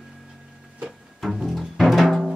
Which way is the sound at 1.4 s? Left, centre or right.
Centre.